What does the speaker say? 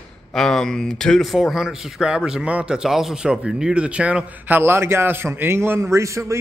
200 to 400 subscribers a month. That's awesome. So if you're new to the channel, had a lot of guys from England recently.